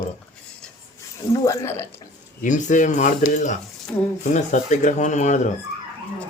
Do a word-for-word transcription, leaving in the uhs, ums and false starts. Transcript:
ಹಿಂಸೆ ಮಾಡಿದ್ರಿಲ್ಲ, ಸುಮ್ಮನೆ ಸತ್ಯಾಗ್ರಹವನ್ನು ಮಾಡಿದ್ರು.